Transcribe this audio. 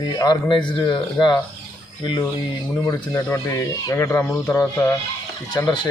ఆర్గనైజ్డ్గా వీళ్ళు ఈ మునిముడి చెందినటువంటి వెంకటరాముడు, తర్వాత ఈ చంద్రశేఖర్.